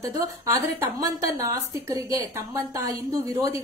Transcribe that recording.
ಆದ್ರೆ ತಮ್ಮಂತ ನಾಸ್ತಿಕರಿಗೆ, ತಮ್ಮಂತ ಹಿಂದೂ ವಿರೋಧಿ.